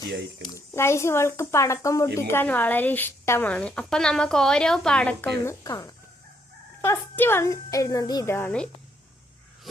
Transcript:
ആയിരിക്കുന്നു. ഗൈസ്, ഇവൾക്ക് പടക്കം പൊട്ടിക്കാൻ വളരെ ഇഷ്ടമാണ്. അപ്പൊ നമുക്ക് ഓരോ പടക്കം ഒന്ന് കാണാം. ഫസ്റ്റ് വൺ വരുന്നത് ഇതാണ്.